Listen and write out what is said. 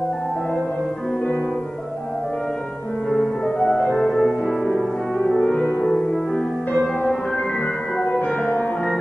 (no speech)